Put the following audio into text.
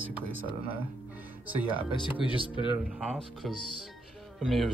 Basically, so I don't know. So yeah, I basically just split it in half because for me it was